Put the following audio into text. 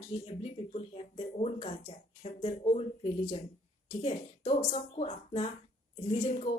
Every people have their own culture, have their own religion, ठीक है। तो सबको अपना रिलीजन को।